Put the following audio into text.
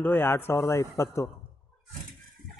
2020.